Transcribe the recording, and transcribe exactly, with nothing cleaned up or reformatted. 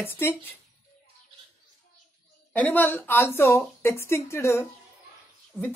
Extinct. Animal also extincted with.